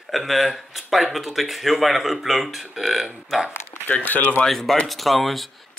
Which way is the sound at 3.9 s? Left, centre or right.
Left.